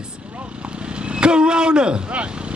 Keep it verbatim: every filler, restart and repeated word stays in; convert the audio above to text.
Corona. Right.